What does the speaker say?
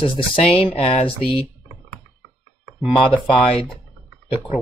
Is the same as the modified Ducroquet.